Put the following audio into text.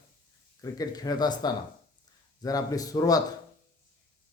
Cricket खेळत असताना जर आपली सुरुवात.